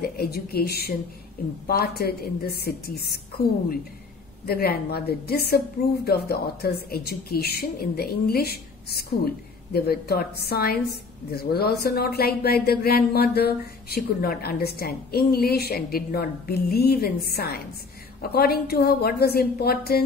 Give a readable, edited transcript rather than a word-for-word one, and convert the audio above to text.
The education imparted in the city school. The grandmother disapproved of the author's education in the English school. They were taught science. This was also not liked by the grandmother. She could not understand English and did not believe in science. According to her, what was important?